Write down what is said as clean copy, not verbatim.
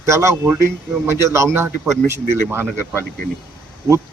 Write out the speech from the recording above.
त्याला होर्डिंग म्हणजे लावण्यासाठी परमिशन दिली महानगरपालिकेने.